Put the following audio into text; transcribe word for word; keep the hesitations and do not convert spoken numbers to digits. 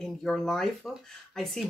In your life. I see.